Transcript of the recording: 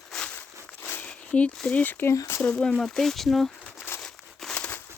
І трішки проблематично.